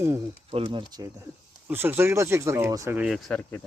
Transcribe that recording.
फुल मिरची आहे. सगळीकडेच एकसारखी. हो, सगळी एकसारखी.